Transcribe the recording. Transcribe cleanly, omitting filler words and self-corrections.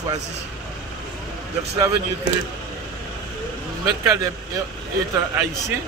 Choisi. Donc cela veut dire que Maître Caleb étant haïtien.